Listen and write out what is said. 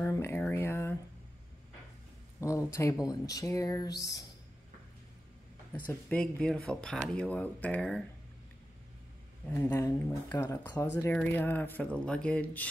Room area, a little table and chairs. There's a big, beautiful patio out there. And then we've got a closet area for the luggage.